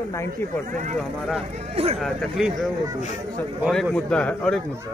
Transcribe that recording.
90% जो हमारा तकलीफ है वो दूर है। और एक मुद्दा है, और एक मुद्दा।